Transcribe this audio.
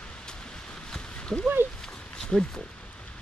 Go away. Good boy.